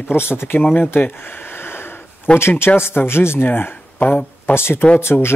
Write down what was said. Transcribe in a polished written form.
Просто такие моменты очень часто в жизни по ситуации уже.